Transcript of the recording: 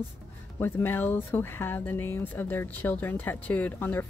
With males who have the names of their children tattooed on their